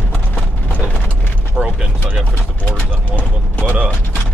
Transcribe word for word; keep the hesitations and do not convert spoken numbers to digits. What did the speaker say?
They're broken, so I gotta fix the boards on one of them. But uh,